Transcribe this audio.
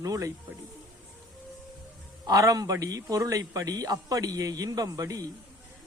நூலைப்படி. அறம்படி பொருளைப்படி அப்படியே இன்பம்படி.